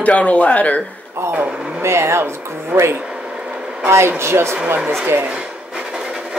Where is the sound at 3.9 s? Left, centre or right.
Right.